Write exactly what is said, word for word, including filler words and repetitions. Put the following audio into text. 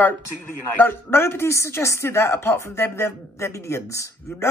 To the United. No, nobody's suggested that apart from them, them, their minions. You know.